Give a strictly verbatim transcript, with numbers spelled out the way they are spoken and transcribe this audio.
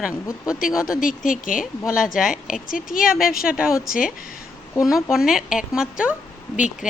ব্যুৎপত্তিগত দিক থেকে বলা যায়, একচেটিয়া ব্যবসাটা হচ্ছে কোনো পণ্যের একমাত্র বিক্রেতা।